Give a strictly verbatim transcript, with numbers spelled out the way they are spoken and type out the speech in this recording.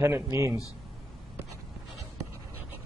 Independent means.